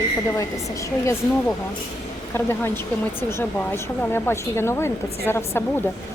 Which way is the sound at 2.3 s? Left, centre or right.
Centre.